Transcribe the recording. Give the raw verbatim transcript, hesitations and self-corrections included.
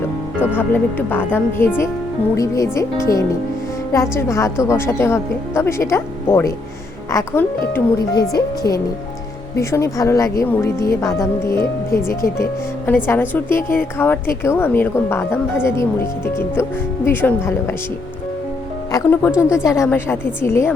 তো ভাবলাম একটু বাদাম ভেজে মুড়ি ভেজে খেয়ে নিই। রাত্রের ভাতও বসাতে হবে, তবে সেটা পরে, এখন একটু মুড়ি ভেজে খেয়ে নিই। ভীষণই ভালো লাগে মুড়ি দিয়ে বাদাম দিয়ে ভেজে খেতে, মানে চানাচুর দিয়ে খেয়ে খাওয়ার থেকেও আমি এরকম বাদাম ভাজা দিয়ে মুড়ি খেতে কিন্তু ভীষণ ভালোবাসি। এখনও পর্যন্ত যারা আমার সাথে ছিলে।